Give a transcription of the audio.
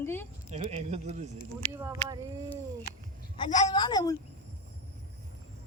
ওরে বাবা রে।